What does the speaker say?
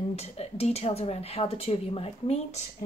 details around how the two of you might meet.